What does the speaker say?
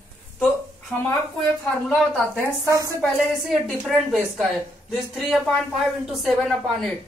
तो हम आपको ये फार्मूला बताते हैं। सबसे पहले जैसे ये डिफरेंट बेस का है, this 3/5 into 7/8।